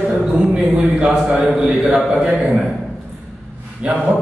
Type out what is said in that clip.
दून में हुए विकास कार्यों को लेकर आपका क्या कहना है? यहाँ बहुत।